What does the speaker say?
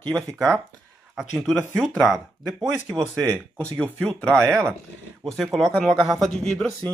Aqui vai ficar a tintura filtrada. Depois que você conseguiu filtrar ela, você coloca numa garrafa de vidro assim.